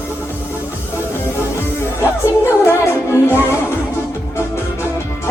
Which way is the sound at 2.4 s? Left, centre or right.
Left.